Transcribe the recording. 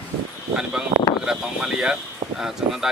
Ani bagwi bubagra tongmaliya, chwngno.